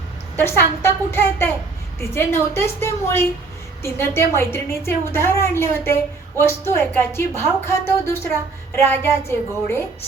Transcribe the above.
तर सांगता कुठे येतंय? तिचे नव्हतेच ते मुळी. तिनं ते मैत्रिणीचे उधार आणले होते. वस्तू एकाची भाव खातो दुसरा. राजाचे घोडे.